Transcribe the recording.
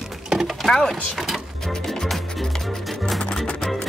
Ouch.